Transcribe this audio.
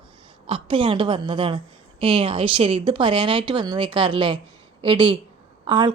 അപ്പം ഞാൻ അങ്ങോട്ട് വന്നതാണ്. അത് ശരി, ഇത് പറയാനായിട്ട് വന്നതേക്കാറല്ലേ? എടി, ആൾ.